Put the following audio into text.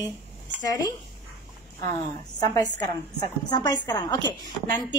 Steering. Sampai sekarang, sampai sekarang. Okey, nanti.